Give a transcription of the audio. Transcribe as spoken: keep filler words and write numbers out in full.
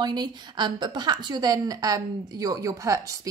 Tiny, um, but perhaps you'll then um, your, your perch speed.